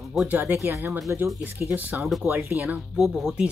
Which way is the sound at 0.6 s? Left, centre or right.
Right.